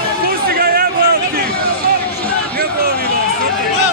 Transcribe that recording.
Pusti ga jebote! Jebote!